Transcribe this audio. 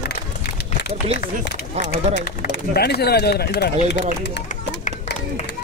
Sir please. हाँ इधर आइए। दानिश इधर आ जाओ, इधर आ जाओ, इधर आओ।